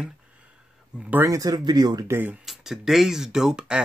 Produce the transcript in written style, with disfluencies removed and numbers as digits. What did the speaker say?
Bring it to the video today. Today's dope